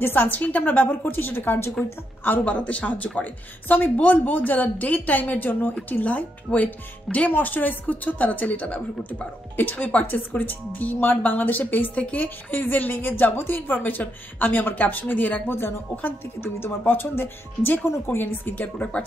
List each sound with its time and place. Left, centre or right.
0.0 s speech: left
2.4 s speech: left